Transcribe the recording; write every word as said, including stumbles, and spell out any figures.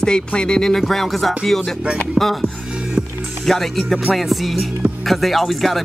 Stay planted in the ground cause I feel that, uh, gotta eat the plant seed, cause they always gotta.